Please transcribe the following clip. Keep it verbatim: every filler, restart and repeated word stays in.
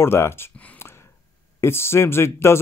That. It seems it doesn't.